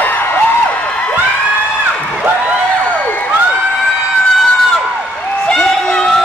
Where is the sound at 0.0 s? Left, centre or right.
Left.